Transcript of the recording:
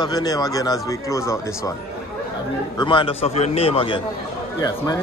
Of your name again as we close out this one. Remind us of your name again. Yes, my